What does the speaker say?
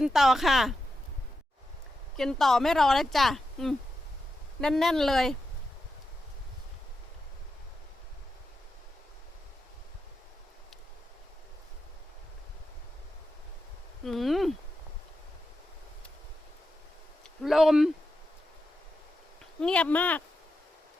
นต่อค่ะ กินต่อไม่รอแล้วจ้ะแน่นๆเลย ลม เงียบมาก